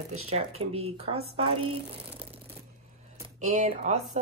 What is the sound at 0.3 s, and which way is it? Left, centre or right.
Speech, centre.